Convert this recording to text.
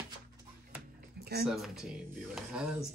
Okay. 17. Dealer has.